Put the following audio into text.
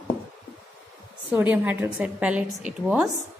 Sodium hydroxide pellets it was.